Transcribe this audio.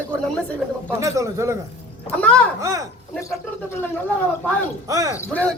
ஒரு நன்மை செய்ய வேண்டும் அப்பா. என்ன சொல்லுங்க சொல்லுங்க. அம்மா, உன்னை பெற்றெடுத்த பிள்ளை நல்லா பாருங்க.